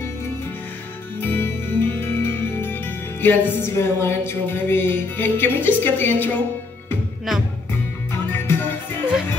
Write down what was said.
Yeah, this is very long intro. Maybe can we just get the intro? No.